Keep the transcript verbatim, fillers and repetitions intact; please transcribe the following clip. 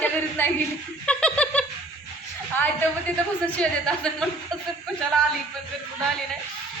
घरीच नाही गेली. आई तर मग तिथं बसून शिव्या देत असं म्हणत असं, कशाला आली, पण घरी सुद्धा आली नाही.